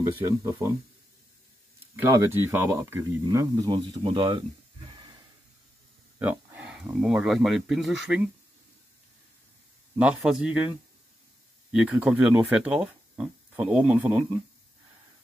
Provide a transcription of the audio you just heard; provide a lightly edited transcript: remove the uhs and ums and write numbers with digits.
Ein bisschen davon. Klar wird die Farbe abgerieben, ne? Müssen wir uns nicht drüber unterhalten. Ja, dann wollen wir gleich mal den Pinsel schwingen. Nachversiegeln. Hier kommt wieder nur Fett drauf, ne? Von oben und von unten.